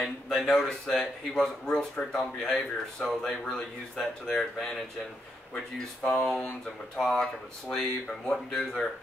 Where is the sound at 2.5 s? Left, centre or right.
Centre.